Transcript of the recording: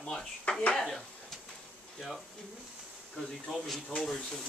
Much. Yeah. Yeah. Yeah. Because he told her, he says,